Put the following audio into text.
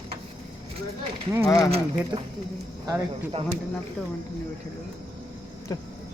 ভেতর থেকে আর একটু ওখানটা নামতে, ওখানটা নেমে ঠেলে।